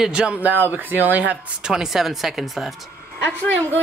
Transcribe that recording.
You jump now because you only have 27 seconds left. Actually, I'm going.